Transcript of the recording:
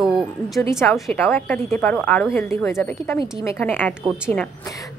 তো যদি চাও সেটাও একটা দিতে পারো, আরও হেলদি হয়ে যাবে, কিন্তু আমি ডিম এখানে অ্যাড করছি না।